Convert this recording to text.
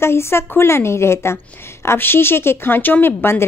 का हिस्सा खुला नहीं रहता, आप शीशे के खांचों में बंद।